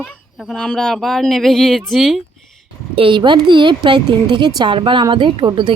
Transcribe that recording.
এখন আমরা আবার নেমে গিয়েছি। এইবার দিয়ে প্রায় 3 থেকে 4 বার আমাদের টোটো থেকে।